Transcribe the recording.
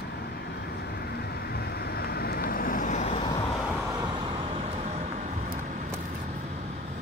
(no speech)